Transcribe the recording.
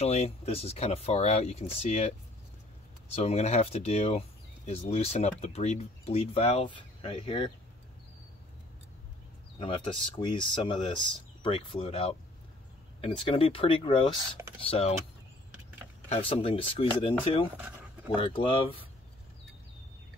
This is kind of far out, you can see it. So what I'm gonna have to do is loosen up the bleed valve right here. And I'm gonna have to squeeze some of this brake fluid out. And it's gonna be pretty gross, so have something to squeeze it into. Wear a glove.